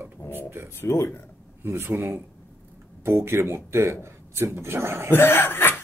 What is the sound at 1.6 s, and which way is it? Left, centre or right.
Speech, right.